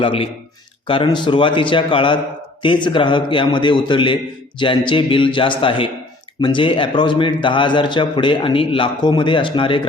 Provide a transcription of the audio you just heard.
लागली, कारण सुरुवातीच्या काळात तेच ग्राहक यामध्ये उतरले ज्यांचे बिल जास्त आहे, म्हणजे ॲप्रॉक्सिमेट 10,000च्या पुढे आणि लाखोमध्ये असणारे.